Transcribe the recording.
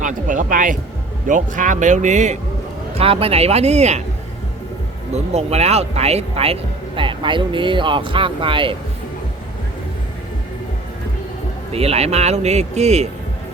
จะเปิดเข้าไป ยกข้ามไปตรงนี้ ข้ามไปไหนวะเนี่ย หนุนมงมาแล้วไต่ไต่แตะไปลูกนี้ออกข้างไป ตีไหลมาลูกนี้กี้